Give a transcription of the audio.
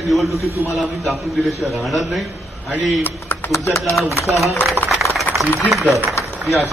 निवडणुकीत तुम्हाला आम्ही दाखवून दिल्याशिवाय राहणार नाही आणि तुमच्यातला उत्साह, ही जिद्द ही.